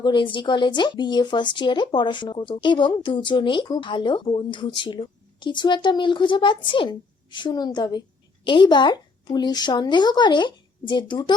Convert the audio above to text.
SD কলেজে BA first ইয়ারে পড়াশোনা করত এবং দুজনেই খুব ভালো বন্ধু ছিল। কিছু একটা মিল খুঁজে পাচ্ছেন? শুনুন তবে। এইবার পুলিশ সন্দেহ করে যে দুটো